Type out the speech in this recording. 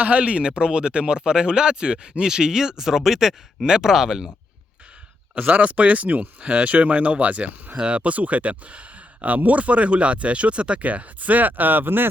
Взагалі не проводити морфорегуляцію, ніж її зробити неправильно. Зараз поясню, що я маю на увазі. Послухайте, морфорегуляція, що це таке? Це внесення.